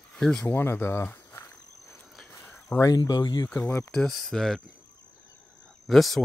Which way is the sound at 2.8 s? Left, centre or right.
Left.